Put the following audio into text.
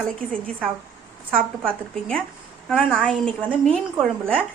கலக்கி செஞ்சு சாப்பிட்டு பார்த்துருப்பீங்க. ஆனால் நான் இன்றைக்கி வந்து மீன் குழம்புல